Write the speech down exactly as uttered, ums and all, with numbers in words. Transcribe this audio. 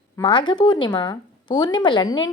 Maghapurnima పూర్ణిమలన్నింటి.